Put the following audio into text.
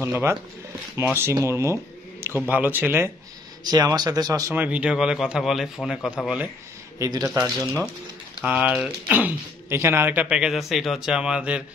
ধন্যবাদ। মহসি মুর্মু খুব ভালো ছেলে, সে আমার সাথে সবসময় ভিডিও কলে কথা বলে, ফোনে কথা বলে। এই দুটা তার জন্য। আর এখানে আরেকটা প্যাকেজ আছে, এটা হচ্ছে আমাদের।